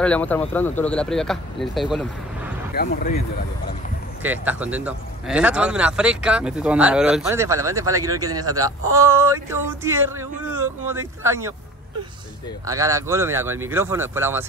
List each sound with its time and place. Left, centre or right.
0.0 s speech: centre
2.7 s speech: left
4.2 s speech: centre
12.6 s speech: centre